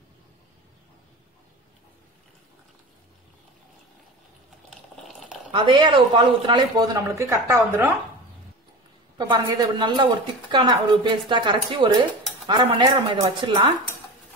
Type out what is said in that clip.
அதே அளவு பால் ஊற்றினாலே போதும், நம்மளுக்கு கரெக்டாக வந்துடும். இப்போ பாருங்க, இதை நல்லா ஒரு திக்கான ஒரு பேஸ்ட்டாக கரைச்சி ஒரு அரை மணி நேரம் நம்ம இதை வச்சிடலாம்.